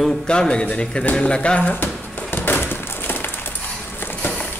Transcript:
Un cable que tenéis que tener en la caja.